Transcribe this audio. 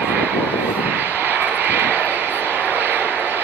(no speech)